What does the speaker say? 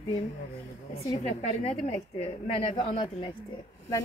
Sinif rəhbəri nə deməkdir? Mənəvi ana deməkdir. Mənim.